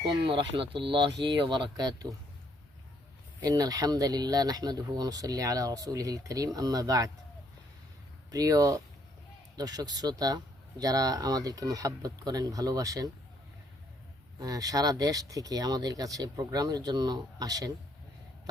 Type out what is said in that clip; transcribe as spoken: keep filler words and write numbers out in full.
আলাইকুম রহমতুল্লাহি ওবরাকাতু। ইন আলহামদুলিল্লাহ নাহমাদুহু ওয়া নুসাল্লি আলা রাসূলিহিল কারীম, আম্মা বা'দ। প্রিয় দর্শক শ্রোতা, যারা আমাদেরকে মোহাব্বত করেন, ভালোবাসেন, সারা দেশ থেকে আমাদের কাছে প্রোগ্রামের জন্য আসেন।